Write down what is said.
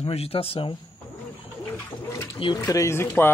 Agitação. E o 3 e 4.